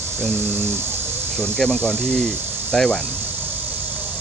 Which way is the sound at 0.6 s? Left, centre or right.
Right.